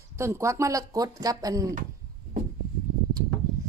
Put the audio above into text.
ต้นกวักมรกตกับอัน